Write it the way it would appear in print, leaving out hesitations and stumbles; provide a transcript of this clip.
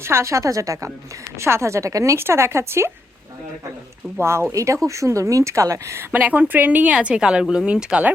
7,000 টাকা, 7,000 টাকা। নেক্সটটা দেখাচ্ছি। ওয়াও, এটা খুব সুন্দর মিন্ট কালার, মানে এখন ট্রেন্ডিংয়ে আছে এই কালারগুলো, মিন্ট কালার।